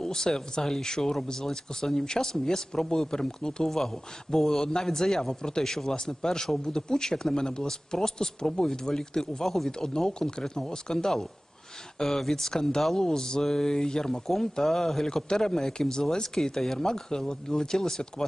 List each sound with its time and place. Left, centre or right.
0.0 s a man's voice: centre